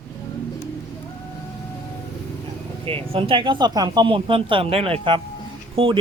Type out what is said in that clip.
โอเค สนใจก็สอบถามข้อมูลเพิ่มเติมได้เลยครับ คู่